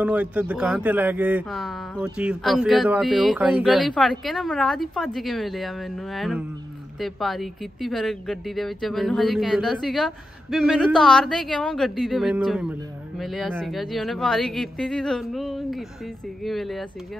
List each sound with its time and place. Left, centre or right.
0.0 s speech: centre